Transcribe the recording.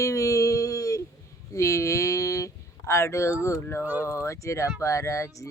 నీ అడుగులో చిరపరచి.